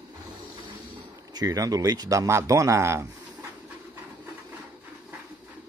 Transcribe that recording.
Tirando o leite da Madonna.